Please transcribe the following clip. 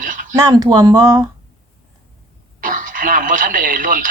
น้ำท่วมบ่ น้ำบ่ทันได้ล้น